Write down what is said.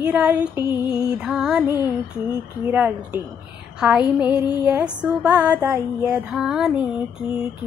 किरल्टी धाने की किरल्टी, हाय मेरी ये सुबह दाई धाने की।